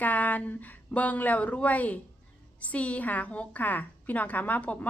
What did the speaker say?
การเบิ่งแล้วรวย 456 ค่ะ พี่น้องค่ะ มาพบมา